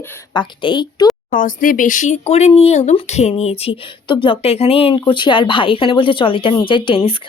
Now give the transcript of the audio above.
বাকিটা একটু সস দিয়ে বেশি করে নিয়ে একদম খেয়ে নিয়েছি। তো ব্লগটা এখানেই এন্ড করছি। আর ভাই এখানে বলছে চল এটা নিয়ে যাই টেনিস।